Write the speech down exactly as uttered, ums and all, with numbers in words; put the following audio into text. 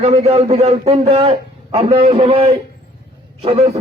আগামীকাল বিকাল তিনটায় আপনারা সবাই সদস্য।